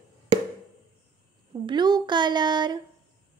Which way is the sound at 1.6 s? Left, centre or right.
Centre.